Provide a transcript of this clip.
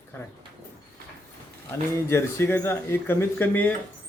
खरं आहे. आणि जर्सी गायचा एक कमीत कमी.